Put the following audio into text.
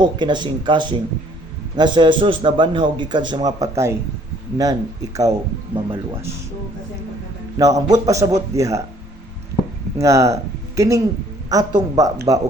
Kinasingkasing nga si Jesus nabanhaw gikan sa mga patay, nan ikaw mamaluwas. Now, ang buot pasabot diha nga kining atong baba o.